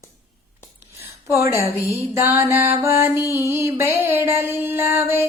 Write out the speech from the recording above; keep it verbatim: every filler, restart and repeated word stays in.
ಪೊಡವಿ ದಾನವ ನೀ ಬೇಡಲಿಲ್ಲವೇ.